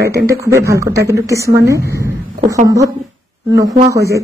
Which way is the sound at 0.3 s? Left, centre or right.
Centre.